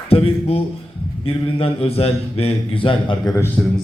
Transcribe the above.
Tabii bu birbirinden özel ve güzel arkadaşlarımız.